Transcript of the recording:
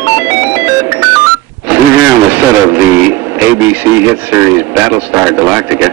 We're here on the set of the ABC hit series Battlestar Galactica.